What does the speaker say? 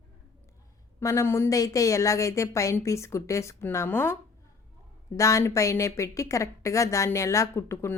మనం ముందైతే ఎలాగైతే పైన పీస్ కుట్టేసుకున్నామో దానిపైనే పెట్టి కరెక్ట్గా దాన్ని ఎలా కుట్టుకున్నామో.